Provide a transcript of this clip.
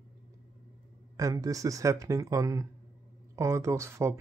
And this is happening on all those four